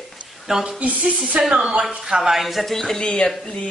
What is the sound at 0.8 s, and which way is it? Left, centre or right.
Speech, right.